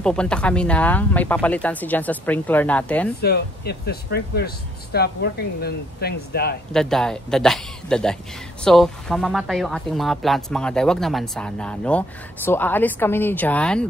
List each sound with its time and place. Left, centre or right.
0.0 s speech: centre
3.2 s speech: left
6.7 s speech: centre